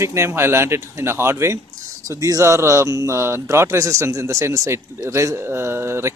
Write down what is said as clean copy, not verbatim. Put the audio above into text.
Name, I learned it in a hard way. So these are drought resistant in the sense it.